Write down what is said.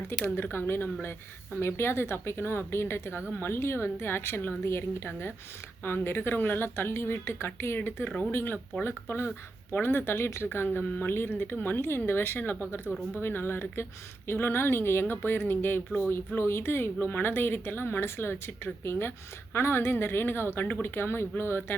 நடத்திட்டு வந்திருக்காங்களே, நம்ம எப்படியாவது தப்பிக்கணும் அப்படின்றதுக்காக மல்லியை வந்து ஆக்ஷனில் வந்து இறங்கிட்டாங்க. அங்கே இருக்கிறவங்களெல்லாம் தள்ளி விட்டு கட்டி எடுத்து ரவுடிங்களை பொழக்கு பொழந்து தள்ளிட்டு இருக்காங்க. மல்லி இருந்துட்டு, மல்லி இந்த வெர்ஷனில் பார்க்குறதுக்கு ரொம்பவே நல்லா இருக்குது. இவ்வளோ நாள் நீங்கள் எங்கே போயிருந்தீங்க? இவ்வளோ மனதைரியத்தெல்லாம் மனசில் வச்சிட்ருக்கீங்க. ஆனால் வந்து இந்த ரேணுகாவை கண்டுபிடிக்காமல் இவ்வளோ.